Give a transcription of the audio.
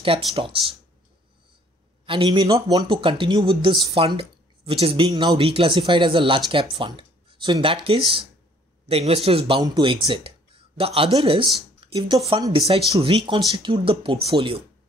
Cap stocks, and he may not want to continue with this fund, which is being now reclassified as a large cap fund. So in that case, the investor is bound to exit. The other is if the fund decides to reconstitute the portfolio.